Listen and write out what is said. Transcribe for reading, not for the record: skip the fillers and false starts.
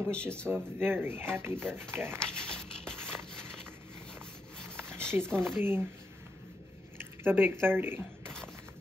Wishes for a very happy birthday. She's going to be the big 30.